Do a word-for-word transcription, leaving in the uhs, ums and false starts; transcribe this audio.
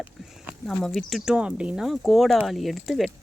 நம்ம விட்டுட்டோம் அப்படின்னா கோடாலி எடுத்து வெட்.